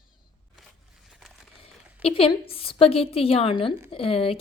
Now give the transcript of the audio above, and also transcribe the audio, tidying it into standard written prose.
İpim Spagetti Yarn'ın.